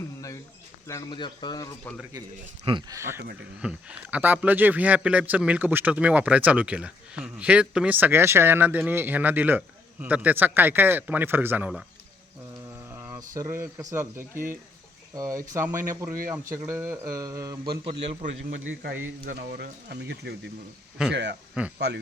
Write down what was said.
नवीन प्लॅनमध्ये आता रूपांतर केलेलं आहे ऑटोमॅटिक. आता आपलं जे व्ही हॅपी लाईफचं मिल्क बुस्टर तुम्ही वापरायला चालू केलं, हे तुम्ही सगळ्या शेळ्यांना त्यांनी ह्यांना दिलं तर त्याचा काय काय तुम्हाला फरक जाणवला? सर, कसं झालं होतं की एक 6 महिन्यापूर्वी आमच्याकडं बंद पडलेल्या प्रोजेक्टमधली काही जनावरं आम्ही घेतली होती, शेळ्या पालवी.